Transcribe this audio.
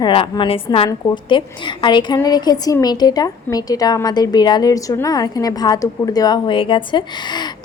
মানে স্নান করতে। আর এখানে রেখেছি মেটেটা, মেটেটা আমাদের বিড়ালের জন্য। আর এখানে ভাত উপর দেওয়া হয়ে গেছে।